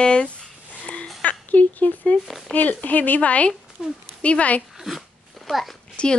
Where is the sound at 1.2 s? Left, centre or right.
Left.